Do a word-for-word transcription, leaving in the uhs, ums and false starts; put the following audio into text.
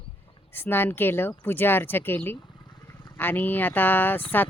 स्नान केलं, पूजा अर्चा केली आणि आता सात.